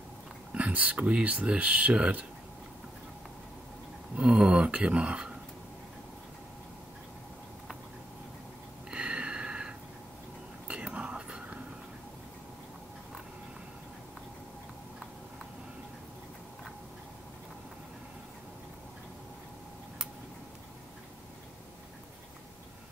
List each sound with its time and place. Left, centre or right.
0.5 s speech: right
4.2 s speech: centre
8.9 s a sound: centre
10.7 s whispering: centre